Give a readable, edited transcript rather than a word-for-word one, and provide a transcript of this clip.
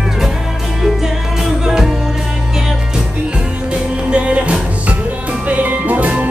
Driving down the road, I get the feeling that I should have been home.